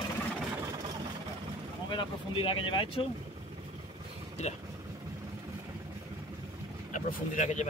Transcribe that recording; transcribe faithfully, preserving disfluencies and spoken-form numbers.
Vamos a ver la profundidad que lleva esto. Mira. La profundidad que lleva.